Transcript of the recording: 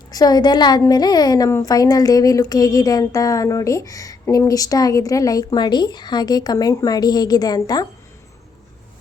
So ಇದೆಲ್ಲ ಆದಮೇಲೆ ನಮ್ಮ ಫೈನಲ್ ದೇವಿ ಲುಕ್ ಹೇಗಿದೆ ಅಂತ ನೋಡಿ. ನಿಮ್ಗೆ ಇಷ್ಟ ಆಗಿದ್ದರೆ ಲೈಕ್ ಮಾಡಿ, ಹಾಗೆ ಕಮೆಂಟ್ ಮಾಡಿ ಹೇಗಿದೆ ಅಂತ.